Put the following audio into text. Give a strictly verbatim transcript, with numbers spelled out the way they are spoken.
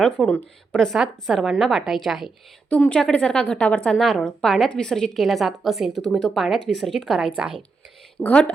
फोडून प्रसाद सर्वांना वाटायचा आहे. तुमच्याकडे जर का घटावरचा नारळ पाण्यात विसर्जित केला जात असेल तर तुम्ही तो पाण्यात विसर्जित करायचा आहे. घट.